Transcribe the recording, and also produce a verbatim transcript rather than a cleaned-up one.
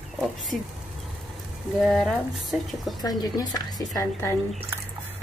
Opsi garam secukup. Selanjutnya saya kasih santan.